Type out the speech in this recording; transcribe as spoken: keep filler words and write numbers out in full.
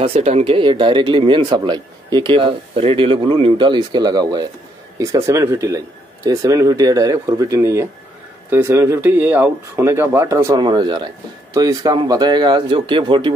यहाँ से टन के ये directly main supply, ये के red yellow blue neutral इसके लगा हुआ है। इसका seven fifty line, तो ये सेवन फिफ्टी है direct, four fifty नहीं है। तो ये सेवन फिफ्टी ये आउट होने के बाद ट्रांसफार्मर में जा रहा है। तो इसका हम बताएगा जो के फोर्टी।